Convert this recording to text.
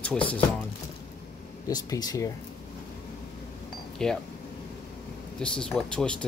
Twist is on. This piece here. Yeah. This is what twists.